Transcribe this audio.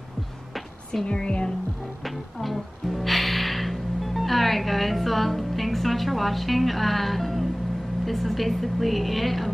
Scenery and all. Alright guys, well, thanks so much for watching. This was basically it of